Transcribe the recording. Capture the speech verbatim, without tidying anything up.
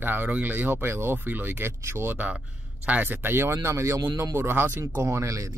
Cabrón, y le dijo pedófilo y que es chota. O sea, se está llevando a medio mundo embrujado sin cojones, Leti.